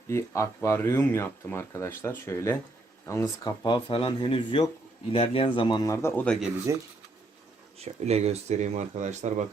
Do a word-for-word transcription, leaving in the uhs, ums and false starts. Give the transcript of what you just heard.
Bir akvaryum yaptım arkadaşlar şöyle. Yalnız kapağı falan henüz yok. İlerleyen zamanlarda o da gelecek. Şöyle göstereyim arkadaşlar. Bakın.